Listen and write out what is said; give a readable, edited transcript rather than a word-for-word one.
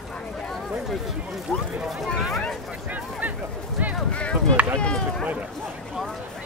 I'll be right back. I'm gonna fix mine up.